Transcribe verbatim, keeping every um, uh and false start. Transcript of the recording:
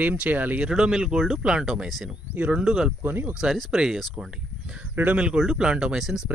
ఏం చేయాలి, Ridomil gold, Plantomycin ఈ రెండు కలుపుకొని ఒకసారి స్ప్రే చేసుకోండి. Ridomil gold, Plantomycin spray.